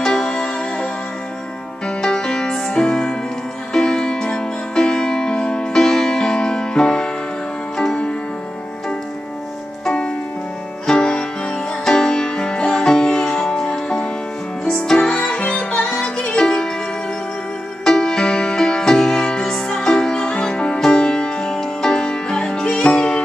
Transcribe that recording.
Semua dapat Kau lakukan. Apa yang kelihatan mustahil bagiku, itu sangat mungkin bagi.